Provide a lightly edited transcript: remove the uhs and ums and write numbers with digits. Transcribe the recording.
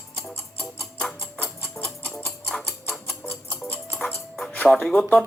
সঠিক উত্তর।